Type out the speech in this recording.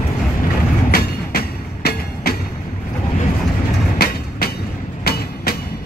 (no speech)